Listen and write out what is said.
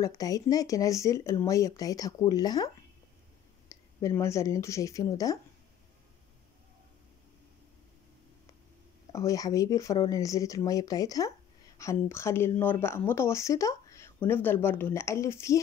بتاعتنا تنزل المية بتاعتها كلها بالمنظر اللي انتوا شايفينه ده اهو يا حبايبي. الفراولة نزلت المية بتاعتها. هنخلي النار بقى متوسطة ونفضل برضو نقلب فيها.